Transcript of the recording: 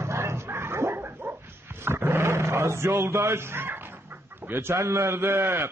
Az yoldaş, geçenlerde.